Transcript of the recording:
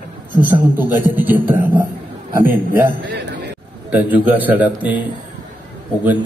Susah untuk nggak jadi jenderal, Pak. Amin ya. Dan juga saya lihat nih mungkin.